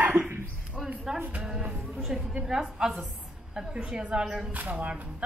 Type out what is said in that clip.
O yüzden bu şekilde biraz azız. Tabii köşe yazarlarımız da var burada.